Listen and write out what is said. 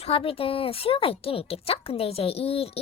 조합이든 수요가 있긴 있겠죠? 근데 이제 이